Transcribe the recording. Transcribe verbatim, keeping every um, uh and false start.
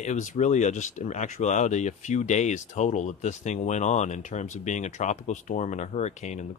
It was really a, just in actuality a few days total that this thing went on in terms of being a tropical storm and a hurricane in the